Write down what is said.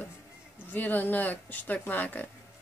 Wielen stuk maken.